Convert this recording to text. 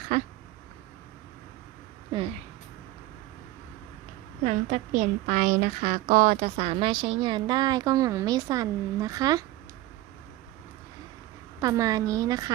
คะ หลังจากเปลี่ยนไปนะคะ ก็จะสามารถใช้งานได้กล้องหลังไม่สั่นนะคะ ประมาณนี้นะคะ